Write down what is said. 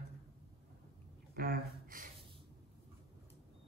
Bye.